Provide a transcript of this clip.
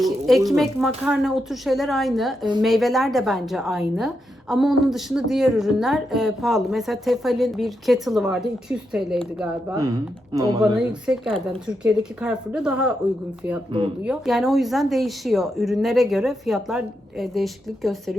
Ekmek, makarna, o tür şeyler aynı. Meyveler de bence aynı. Ama onun dışında diğer ürünler pahalı. Mesela Tefal'in bir kettle'ı vardı. 200 TL'ydi galiba. O bana yüksek geldi. Yani Türkiye'deki Carrefour'da daha uygun fiyatlı oluyor. Yani o yüzden değişiyor. Ürünlere göre fiyatlar değişiklik gösteriyor.